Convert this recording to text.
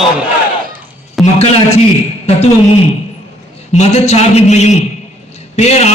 மக்களாட்சி தத்துவமும் மதச்சார்பின்மையும்.